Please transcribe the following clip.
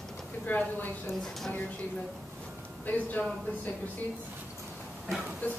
Congratulations on your achievement. Ladies and gentlemen, please take your seats. This